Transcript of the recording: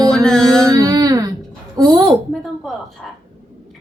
หนึ่ง อู้ ไม่ต้องกลัวหรอกค่ะ